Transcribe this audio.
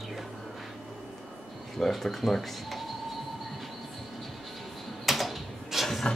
Leichter Knacks.